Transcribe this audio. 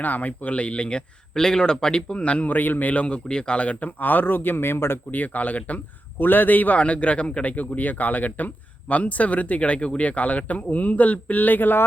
அமைப்புகளில் இல்லைங்க. பிள்ளைகளோட படிப்பும் நன்முறையில் மேலோங்கக்கூடிய காலகட்டம், ஆரோக்கியம் மேம்படக்கூடிய காலகட்டம், குலதெய்வ அனுகிரகம் கிடைக்கக்கூடிய காலகட்டம், வம்ச விருத்தி கிடைக்கக்கூடிய காலகட்டம், உங்கள் பிள்ளைகளால்.